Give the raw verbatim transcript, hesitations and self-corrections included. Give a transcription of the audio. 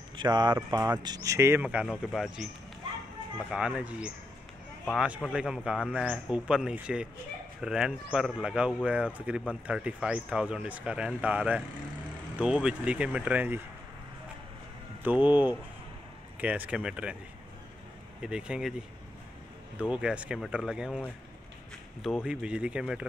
चार पाँच छः मकानों के बाद जी मकान है जी। ये पाँच मरले का मकान है, ऊपर नीचे रेंट पर लगा हुआ है और तकरीबन thirty five thousand इसका रेंट आ रहा है। दो बिजली के मीटर हैं जी, दो गैस के मीटर हैं जी। ये देखेंगे जी, दो गैस के मीटर लगे हुए हैं, दो ही बिजली के मीटर।